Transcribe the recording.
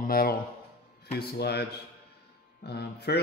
Metal fuselage.